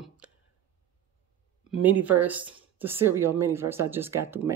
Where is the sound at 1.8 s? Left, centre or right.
Centre.